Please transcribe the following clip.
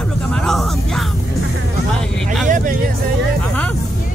Camarón, diablo. Ajá.